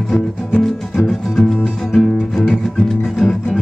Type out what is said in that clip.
(no speech)